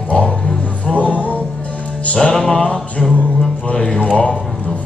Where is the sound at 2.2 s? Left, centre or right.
Centre.